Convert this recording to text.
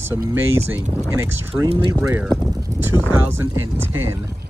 It's amazing and extremely rare 2010